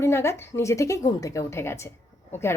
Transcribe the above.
নাগাদ নিজে থেকেই ঘুম থেকে উঠে গেছে, ওকে আর।